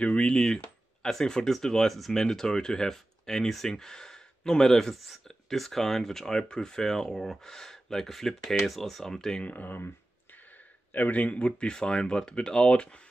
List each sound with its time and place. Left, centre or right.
0.0 s speech: left
9.4 s speech: left
10.9 s speech: left